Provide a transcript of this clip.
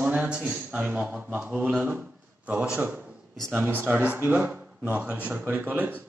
আছি আমি মোহাম্মদ মাহবুবুল আলম, প্রভাষক, ইসলামিক স্টাডিজ বিভাগ, নোয়াখালী সরকারি কলেজ।